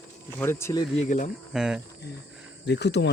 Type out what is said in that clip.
ঘরের ছেলে দিয়ে গেলাম। হ্যাঁ। রেখো তোমার।